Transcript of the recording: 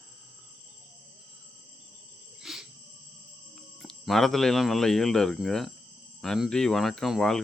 மரத்துல எல்லாம் நல்லா ஈல்டாக இருக்குங்க. நன்றி, வணக்கம், வாழ்க.